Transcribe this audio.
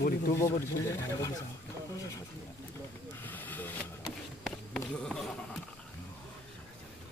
Ditu, bawa ditu.